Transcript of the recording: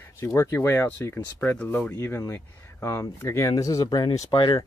So you work your way out so you can spread the load evenly. Again, this is a brand new Spyder.